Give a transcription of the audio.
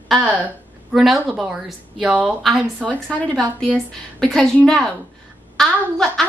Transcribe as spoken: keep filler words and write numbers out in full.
Uh, granola bars, y'all. I'm so excited about this because, you know, I, I